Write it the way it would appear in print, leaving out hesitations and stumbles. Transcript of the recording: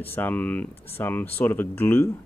Some sort of a glue.